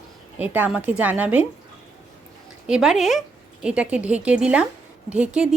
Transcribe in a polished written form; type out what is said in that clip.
এটা আমাকে জানাবেন। এবারে এটাকে ঢেকে দিলাম। ঢেকে।